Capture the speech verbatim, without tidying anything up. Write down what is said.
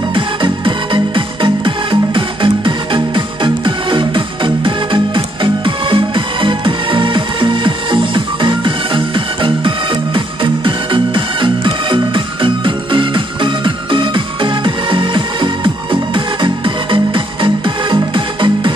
(no speech)